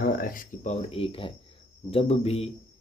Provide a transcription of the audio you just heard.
यहाँ x की power 1 है। जब भी।